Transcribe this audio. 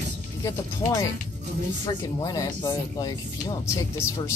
You get the point. You freaking win it, but, like, if you don't take this first